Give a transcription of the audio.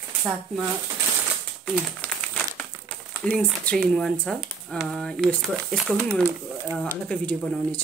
साथमा links 3 in 1 छ। यसको पनि म अलग्गै भिडियो बनाउने छु।